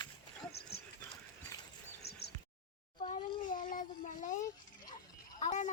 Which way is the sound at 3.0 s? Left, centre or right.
Left.